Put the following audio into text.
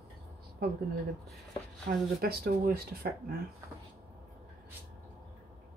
It's probably going to be either the best or worst effect now.